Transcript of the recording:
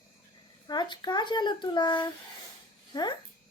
आज का झालं तुला? हा?